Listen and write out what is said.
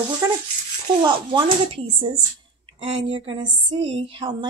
We're going to pull up one of the pieces and you're going to see how nice.